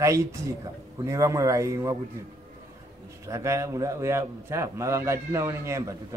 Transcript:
Zvakaitika kune vamwe vainwa kuti mavanga atinawo nenyaya yembatata.